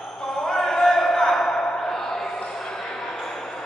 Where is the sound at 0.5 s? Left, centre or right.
Centre.